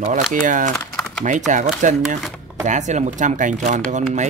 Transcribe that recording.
Đó là cái máy chà gót chân nhá. Giá sẽ là 100 cành tròn cho con máy.